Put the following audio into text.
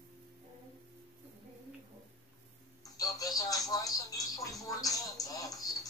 Don't miss Aaron Price on News 24 at 10 next.